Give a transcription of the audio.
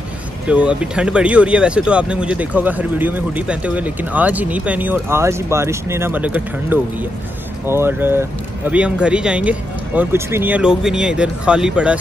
तो अभी ठंड बड़ी हो रही है। वैसे तो आपने मुझे देखा होगा हर वीडियो में हुडी पहनते हुए, लेकिन आज ही नहीं पहनी और आज ही बारिश ने ना मतलब कि ठंड हो गई है। और अभी हम घर ही जाएंगे और कुछ भी नहीं है, लोग भी नहीं है इधर, खाली पड़ा है।